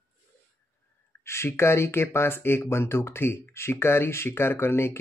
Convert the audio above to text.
शिकारी के पास एक बंदूक थी। शिकारी शिकार करने के।